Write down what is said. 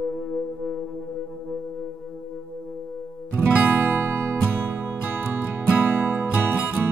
(no speech)